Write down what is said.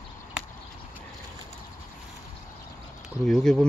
그리고 여기 보면.